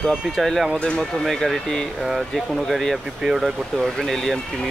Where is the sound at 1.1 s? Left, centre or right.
Centre.